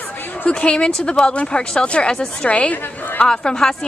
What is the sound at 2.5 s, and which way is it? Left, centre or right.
Speech, left.